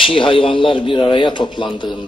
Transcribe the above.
Hayvanlar bir araya toplandığında.